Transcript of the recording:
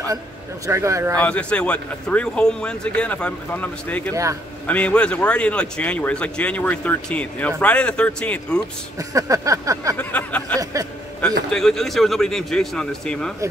I'm sorry, go ahead, Ryan. I was gonna say, what, 3 home wins again, if I'm not mistaken? Yeah. I mean, what is it? We're already in like January. It's like January 13th. You know, yeah. Friday the 13th. Oops. At least there was nobody named Jason on this team, huh?